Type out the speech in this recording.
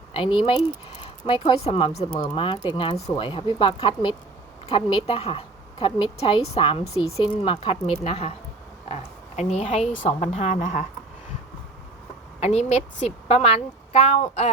อันนี้ไม่ค่อยสม่ำเสมอมากแต่งานสวยค่ะพี่ปาคัดเม็ด คัดเม็ดอะค่ะคัดเม็ดใช้3-4เส้นมาคัดเม็ดนะคะ อันนี้ให้2,500นะคะ อันนี้เม็ด10ประมาณ9